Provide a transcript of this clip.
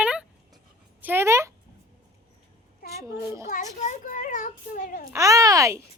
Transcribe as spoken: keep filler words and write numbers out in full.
না, ছেড়ে দে। চলে যাচ্ছে। আয়।